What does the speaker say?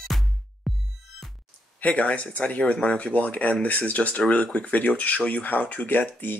Hey guys, it's Adi here with MyNokia Blog, and this is just a really quick video to show you how to get the